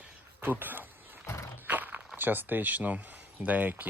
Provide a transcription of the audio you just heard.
Тут частично деякі.